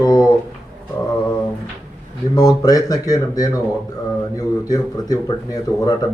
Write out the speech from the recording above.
So ನಿಮ್ಮ ಒಂದು ಪ್ರಯತ್ನಕ್ಕೆ ನಮ್ಮದೇನು ನೀವು ಇವತ್ತೇನು ಪ್ರತಿಭಟನೆ ಅಥವಾ ಹೋರಾಟ.